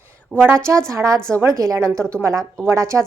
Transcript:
वडाच्या झाडाजवळ गेल्यानंतर तुम्हाला वडाच्या